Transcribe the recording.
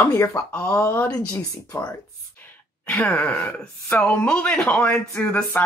I'm here for all the juicy parts. So moving on to the